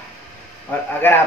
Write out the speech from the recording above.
और अगर